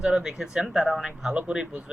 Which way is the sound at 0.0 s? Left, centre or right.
Centre.